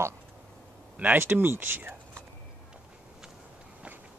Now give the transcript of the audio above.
Nice to meet you.